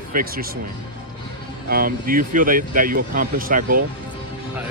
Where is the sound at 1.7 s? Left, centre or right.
Right.